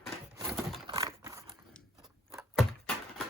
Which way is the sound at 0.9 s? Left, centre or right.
Centre.